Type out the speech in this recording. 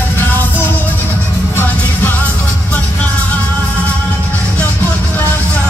Panibagong pagkaan.